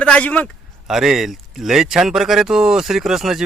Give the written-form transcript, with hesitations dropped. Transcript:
दाजी मग. अरे, लय छान प्रकारे तू श्रीकृष्णाची.